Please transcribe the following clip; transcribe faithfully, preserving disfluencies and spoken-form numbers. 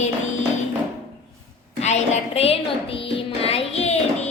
गेली. आईला ट्रेन होती, मग आई गेली.